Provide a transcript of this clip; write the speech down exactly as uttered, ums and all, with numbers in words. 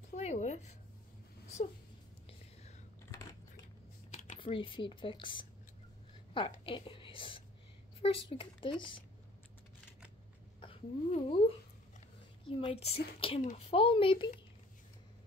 Play with. So, free feet pics. Alright, anyways. First we got this. Cool. You might see the camera fall, maybe.